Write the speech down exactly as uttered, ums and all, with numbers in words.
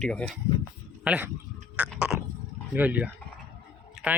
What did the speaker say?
છે. હાલે, જોઈ લ્યો. કાંઈ.